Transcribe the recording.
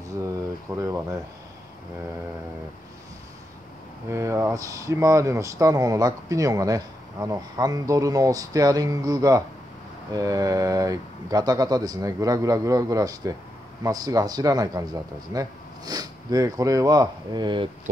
ずこれはね、足回りの下の方のラックピニオンがね、ハンドルのステアリングが、ガタガタですね、グラグラグラグラしてまっすぐ走らない感じだったですね。でこれは、